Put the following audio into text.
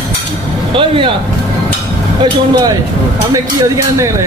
ওই মিয়া, ওই শোন ভাই, আপনি কি ওদিকে আনতে গেলেন?